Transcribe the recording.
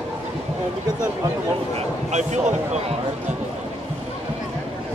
Because I feel like.